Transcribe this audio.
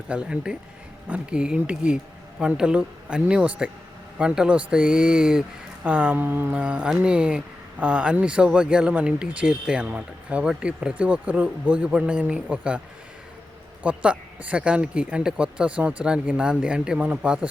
అంటే మనకి ఇంటికి పంటలు అన్నీ వస్తాయి. పంటలు వస్తాయి, అన్ని సౌభాగ్యాలు మన ఇంటికి చేరుతాయి అన్నమాట. కాబట్టి ప్రతి ఒక్కరూ భోగి పండుగని ఒక కొత్త శకానికి, అంటే కొత్త సంవత్సరానికి నాంది. అంటే మనం పాత.